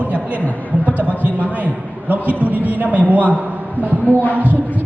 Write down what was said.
อยากเล่นอ่ะ ผมก็จะประเคนมาให้ ลองคิดดูดีๆนะไหมมัว ไหมมัวฉุกคิด